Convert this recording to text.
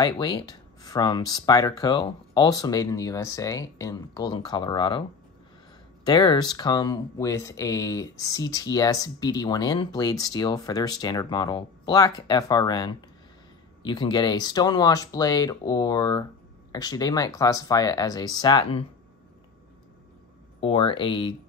Lightweight from Spyderco, also made in the USA in Golden, Colorado. Theirs come with a CTS BD1N blade steel for their standard model, black FRN. You can get a stonewash blade, or actually they might classify it as a satin or a